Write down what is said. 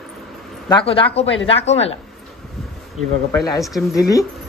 दाखव दाखव, पहिले दाखव मला. ही बघा, पहिले आईस्क्रीम दिली.